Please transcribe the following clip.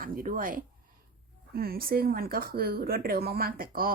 อยู่ด้วย ซึ่งมันก็คือรวดเร็วมากๆ แต่ก็